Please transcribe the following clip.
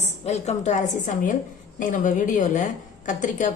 Welcome to Arasi சமையல். இன்றைக்கி நம்ம வீடியோவில் கத்திரிக்காய்.